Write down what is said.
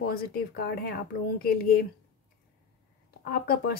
Positive card हैं आप लोगों के लिए। तो आपका पर्सन।